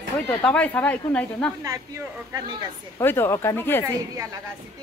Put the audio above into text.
Hoi to, dawai sawai eku nai to na? Eku nai, pure organic ase. Hoi to, organic he ase. Area laga ase de.